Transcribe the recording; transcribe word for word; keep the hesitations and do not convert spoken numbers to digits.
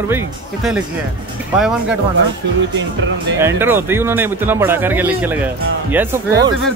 भाई। कितने लिखे है? Buy one get one. शुरू से इंटर एंटर होते ही उन्होंने इतना बड़ा करके लिख के लगाया। Yes of course.